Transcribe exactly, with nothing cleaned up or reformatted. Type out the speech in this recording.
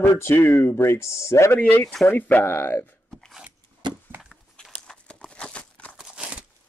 Number two, break seventy-eight twenty-five.